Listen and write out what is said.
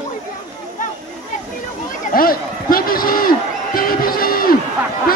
Allez, fais bisous, fais des bisous.